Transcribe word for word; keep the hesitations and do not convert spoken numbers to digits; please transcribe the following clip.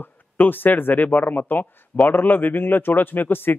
Two side zari border మొత్తం border లో weaving లో చూడొచ్చు మీకు.